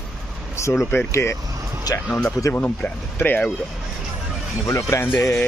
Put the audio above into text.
Solo perché, cioè, non la potevo non prendere. 3 euro. Ne volevo prendere.